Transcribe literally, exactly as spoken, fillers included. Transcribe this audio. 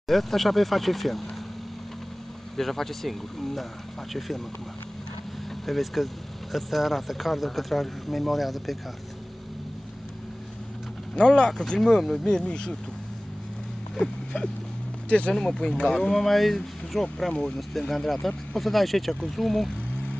Ăsta așa pe face film. Deja face singur. Da, face film acum. Pe vezi că ăsta arată cardul, că trage memorează pe card. Nu la, că filmăm noi, mie, mie și tu. Trebuie să nu mă pui în cadru. Eu mă mai joc prea mult în stânga, în dreapta. Poți să dai și aici cu zoom-ul.